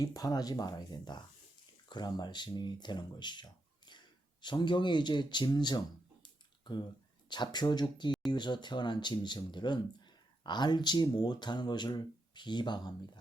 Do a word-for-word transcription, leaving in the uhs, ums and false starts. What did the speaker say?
비판하지 말아야 된다. 그런 말씀이 되는 것이죠. 성경에 이제 짐승, 그 잡혀 죽기 위해서 태어난 짐승들은 알지 못하는 것을 비방합니다.